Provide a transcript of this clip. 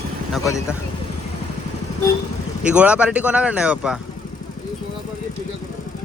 नको तिथं. ही गोळा पार्टी कोणाकडनं आहे बाप्पा?